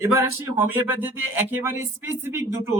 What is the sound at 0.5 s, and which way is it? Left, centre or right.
Speech, centre.